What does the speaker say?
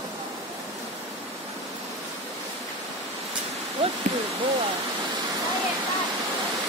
Good boy.